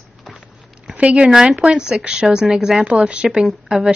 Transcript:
Figure 9.6 shows an example of a